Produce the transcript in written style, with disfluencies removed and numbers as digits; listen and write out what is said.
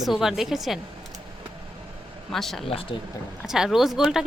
সোবার দেখেছেন, মাশাআল্লাহ। লাস্টে একটা কালার। আচ্ছা, রোজ গোল্ডটা।